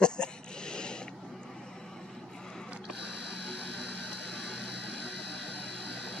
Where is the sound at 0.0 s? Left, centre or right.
Left.